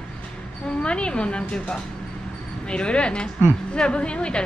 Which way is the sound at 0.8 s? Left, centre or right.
Left.